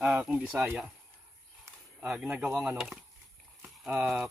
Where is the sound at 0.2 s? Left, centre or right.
Centre.